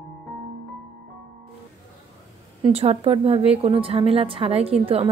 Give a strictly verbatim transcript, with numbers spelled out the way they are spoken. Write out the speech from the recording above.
ঝটপটভাবে কোনো ঝামেলা ছাড়াই কিন্তু।